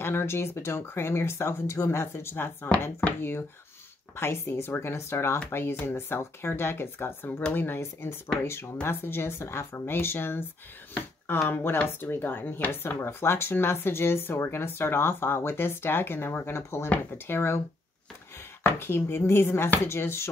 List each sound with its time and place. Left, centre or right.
0.0 s speech: left
18.6 s speech: left